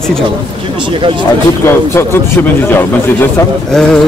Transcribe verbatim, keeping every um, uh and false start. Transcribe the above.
Się działo. A krótko, co, co tu się będzie działo? Będzie desant?